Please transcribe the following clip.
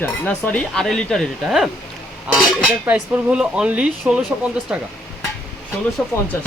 না সরি 2.5 লিটারের এটা। হ্যাঁ, আর এটার প্রাইস পড়বে হলো অনলি 1650 টাকা, 1650।